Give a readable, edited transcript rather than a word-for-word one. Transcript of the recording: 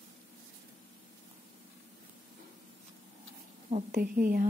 अब देखिए यहाँ।